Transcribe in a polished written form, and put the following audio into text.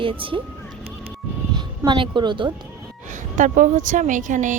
দিয়েছি, মানে গুঁড়ো দুধ। তারপর হচ্ছে আমি এখানে